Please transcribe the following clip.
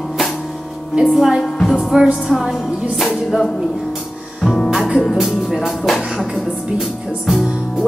It's like the first time you said you loved me. I couldn't believe it. I thought, how could this be? Because